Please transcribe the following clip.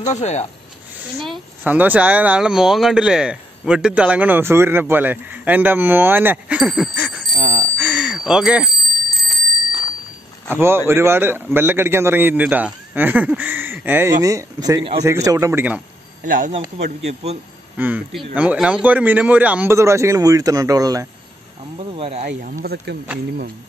സന്തോഷമായ? സന്തോഷമായ നാളെ മോൻ കണ്ടില്ലേ, വെട്ടിത്തിളങ്ങണു സൂര്യനെ പോലെ എന്റെ മോനെ. ഓക്കെ, അപ്പോ ഒരുപാട് ബെല്ലൊക്കെ അടിക്കാൻ തുടങ്ങിയിട്ടുണ്ട് കേട്ടാ. ഇനി സൈക്കിൾ ചവിട്ടം പിടിക്കണം. അല്ല, അത് നമുക്ക് പഠിപ്പിക്കാം. ഇപ്പൊ നമുക്കൊരു മിനിമം ഒരു 50 പ്രാവശ്യമെങ്കിലും വീഴ്ത്തണം കേട്ടോ. ഉള്ളേ 50 പോരാ, 50 മിനിമം.